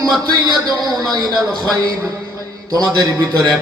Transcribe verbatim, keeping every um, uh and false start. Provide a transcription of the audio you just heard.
ইয়াদউনা ইলাল খায়র, তোমাদের ভিতরে।